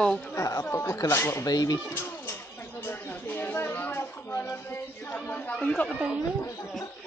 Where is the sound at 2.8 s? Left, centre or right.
Left.